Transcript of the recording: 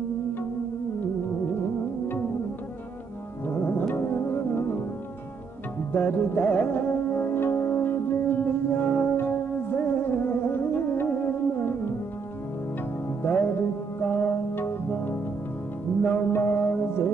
दर दर नियाज़ मन दर काबा नमाज़।